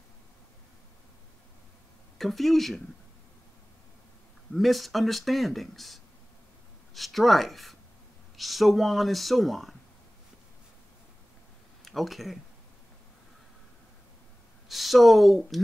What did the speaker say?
Confusion, misunderstandings, strife, so on and so on. Okay. So